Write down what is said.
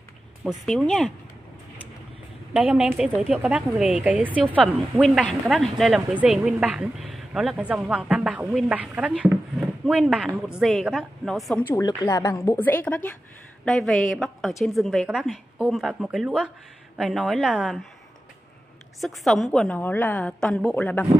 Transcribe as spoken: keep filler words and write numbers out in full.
Một xíu nhá. Đây, hôm nay em sẽ giới thiệu các bác về cái siêu phẩm nguyên bản các bác này. Đây là một cái dề nguyên bản, nó là cái dòng Hoàng Tam Bảo nguyên bản các bác nhé. Nguyên bản một dề các bác, nó sống chủ lực là bằng bộ rễ các bác nhé. Đây, về bóc ở trên rừng về các bác này, ôm vào một cái lũa. Phải nói là sức sống của nó là toàn bộ là bằng.